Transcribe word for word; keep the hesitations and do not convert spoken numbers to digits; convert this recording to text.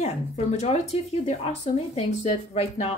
For majority of you, there are so many things that right now.